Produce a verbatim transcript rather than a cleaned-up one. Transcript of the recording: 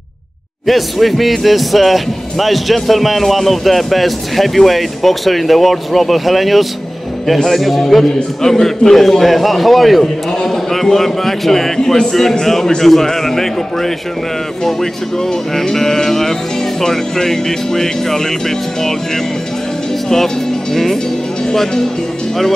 Yes, with me this uh, nice gentleman, one of the best heavyweight boxer in the world, Robert Helenius. Yeah, Helenius is good? I'm good. Yes, yeah, how, how are you? I'm, I'm actually quite good now because I had a neck operation uh, four weeks ago and uh, I've started training this week, a little bit small gym stuff. Mm-hmm. But otherwise.